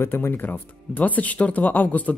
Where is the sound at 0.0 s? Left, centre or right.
Left.